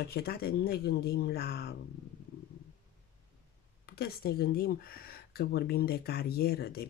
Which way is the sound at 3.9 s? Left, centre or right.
Left.